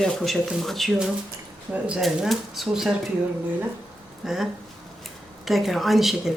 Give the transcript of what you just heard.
Poşetimi açıyorum ve üzerine su serpiyorum böyle. Ve tekrar aynı şekilde.